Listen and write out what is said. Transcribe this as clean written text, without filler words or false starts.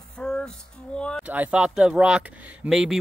First one. I thought the rock maybe